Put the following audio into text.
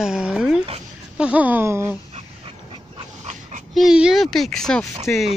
Hello. Oh, you big softie.